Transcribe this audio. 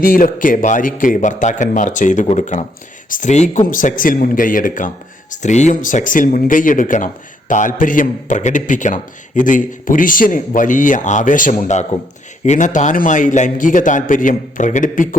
രീതിയിലൊക്കെ ഭാര്യയ്ക്ക് ഭർത്താക്കന്മാർ ചെയ്തു കൊടുക്കണം. സ്ത്രീക്കും സെക്സിൽ മുൻകൈയെടുക്കാം. സ്ത്രീയും സെക്സിൽ മുൻകൈയെടുക്കണം. താല്പര്യം പ്രകടിപ്പിക്കണം. ഇത് പുരുഷന് വലിയ ആവേശമുണ്ടാക്കും. ഇണ താനുമായി ലൈംഗിക താല്പര്യം പ്രകടിപ്പിക്കും.